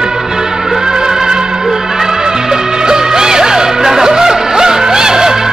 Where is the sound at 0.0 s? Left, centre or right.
Right.